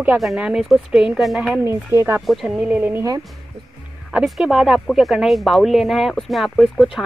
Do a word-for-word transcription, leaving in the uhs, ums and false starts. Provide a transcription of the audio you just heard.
क्या करना है, हमें इसको स्ट्रेन करना है, मीन्स कि एक आपको छन्नी ले लेनी है। अब इसके बाद आपको क्या करना है, एक बाउल लेना है, उसमें आपको इसको छान।